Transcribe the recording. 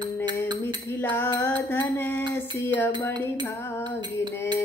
मिथिला धन सिया बड़ी भागिन।